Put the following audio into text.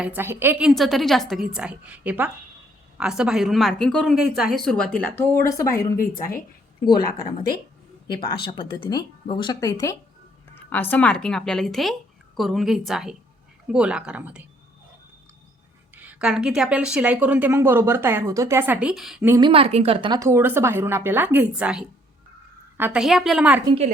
आहे. 1 इंच तरी जास्त घ्यायचं आहे. हे पहा, असं बाहेरून मार्किंग करून घ्यायचं आहे. सुरुवातीला थोडंसं बाहेरून घ्यायचं आहे गोल आकारामध्ये. हे पहा, अशा पद्धतीने बघू शकता, इथे असं मार्किंग आपल्याला इथे करून घ्यायचं आहे गोल आकारामध्ये, कारण की ते आपल्याला शिलाई करून ते मग बरोबर तयार होतं. त्यासाठी नेहमी मार्किंग करताना थोडंसं बाहेरून आपल्याला घ्यायचं आहे. आता हे आपल्याला मार्किंग केले.